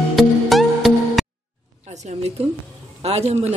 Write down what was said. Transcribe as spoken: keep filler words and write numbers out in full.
अस्सलाम वालेकुम। आज हम बना।